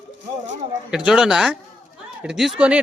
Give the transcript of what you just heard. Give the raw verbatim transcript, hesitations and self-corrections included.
ఇటు చూడండి, ఇటు తీసుకొని.